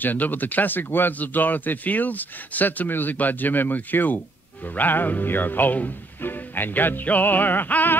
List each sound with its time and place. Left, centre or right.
0.0 s speech: left